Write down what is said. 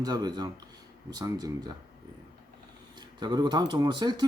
배정, 무상증자. 예. 자, 그리고 다음 종목은.